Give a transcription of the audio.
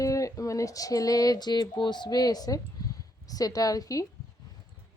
মানে ছেলে যে বসবে এসে, সেটা আর কি।